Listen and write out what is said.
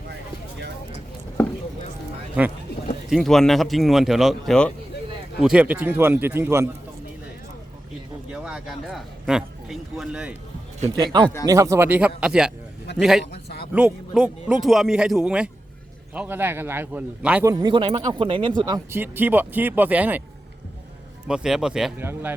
ฮะทิ้งทวนนะครับ ทิ้งนวลแถวเราแถว ปู่เทพจะทิ้งทวนจะทิ้งทวน ตรงนี้เลยผิดถูกอย่าว่ากันเด้อ ฮะ ทิ้งทวนเลย เชิญเอ้านี่ครับสวัสดีครับอาเซียมีใคร ลูกทัวร์มีใครถูกบ้างไหม เขาก็ได้กันหลายคน หลายคนมีคนไหนบ้างเอ้าคนไหนเน้นสุดเอาชี้เบาะแสให้หน่อย เบาะแสเบาะแส เหลืองลาย